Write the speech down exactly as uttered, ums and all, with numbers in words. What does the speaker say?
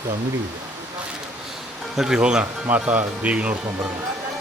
ಅಂಗಡಿ ಇದೆ. ನಡ್ರಿ ಹೋಗೋಣ, ಮಾತಾ ದೇವಿ ನೋಡ್ಕೊಂಬರೋಣ.